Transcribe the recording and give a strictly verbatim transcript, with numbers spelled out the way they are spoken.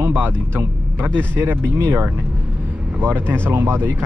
Lombada, então pra descer é bem melhor, né? Agora tem essa lombada aí, cara.